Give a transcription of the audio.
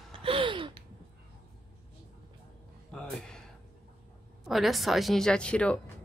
Ai. Olha só, a gente já tirou.